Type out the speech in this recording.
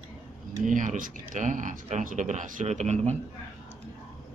Ini harus kita, nah, sekarang sudah berhasil ya teman-teman.